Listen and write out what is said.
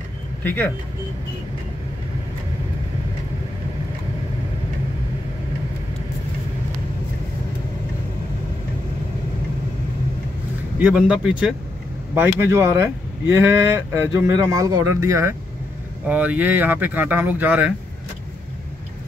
ठीक है। ये बंदा पीछे बाइक में जो आ रहा है ये है जो मेरा माल का ऑर्डर दिया है, और ये यहाँ पे कांटा हम लोग जा रहे हैं।